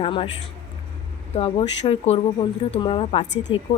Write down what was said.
আমার। তো অবশ্যই করব বন্ধুরা, তোমরা আমার পাশে থেকো।